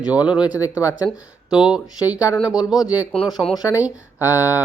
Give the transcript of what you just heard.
জলও রয়েছে দেখতে পাচ্ছেন। তো সেই কারণে বলবো যে কোনো সমস্যা নেই।